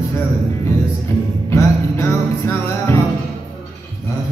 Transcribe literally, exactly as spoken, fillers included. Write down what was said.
Fella, yes indeed. But you know, it's not love. Love.